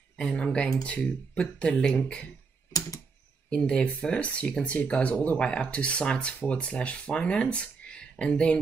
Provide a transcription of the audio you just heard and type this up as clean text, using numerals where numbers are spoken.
And I'm going to put the link in there first. You can see it goes all the way up to sites/finance. And then